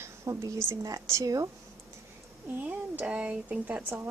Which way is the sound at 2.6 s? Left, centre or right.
Centre.